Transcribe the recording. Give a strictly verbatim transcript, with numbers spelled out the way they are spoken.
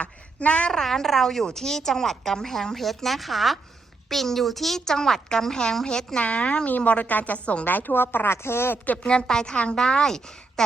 หน้าร้านเราอยู่ที่จังหวัดกำแพงเพชรนะคะ ปิ่นอยู่ที่จังหวัดกำแพงเพชรนะ มีบริการจัดส่งได้ทั่วประเทศ เก็บเงินปลายทางได้แต่